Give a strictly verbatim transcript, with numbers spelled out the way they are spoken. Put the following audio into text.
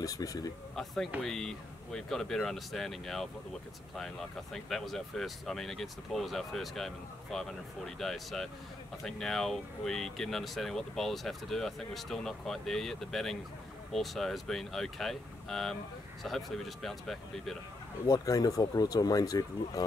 Especially? I think we, we've got a better understanding now of what the wickets are playing like. I think that was our first, I mean, against Nepal was our first game in five hundred forty days. So I think now we get an understanding of what the bowlers have to do. I think we're still not quite there yet. The batting also has been okay. Um, so hopefully we just bounce back and be better. What kind of approach or mindset uh,